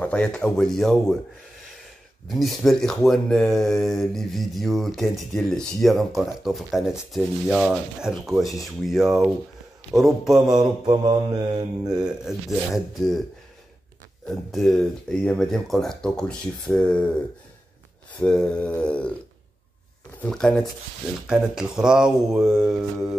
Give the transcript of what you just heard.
المعطيات الأولية. بالنسبة للاخوان les vidéos كانت ديال العشية غنبقاو نحطو في القناة الثانية، نحركوها شي شوية، وربما هاد الأيام هادي نبقاو نحطو كلشي في القناة الأخرى.